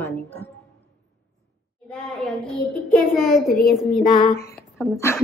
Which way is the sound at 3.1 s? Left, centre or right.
Centre.